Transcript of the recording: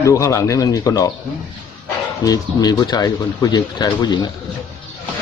ดูข้างหลังนี่มันมีคนออก มีผู้ชายคนผู้หญิงชายผู้หญิงอะ